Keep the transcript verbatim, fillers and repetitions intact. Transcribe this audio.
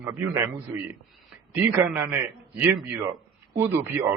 မပြုနိုင်ဘူးဆိုရင်ဒီခန္ဓာနဲ့ရင်းပြီးတော့ကုသိုလ်ဖြစ်အောင်။